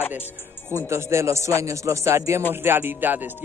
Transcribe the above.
Juntos de los sueños los haremos realidades.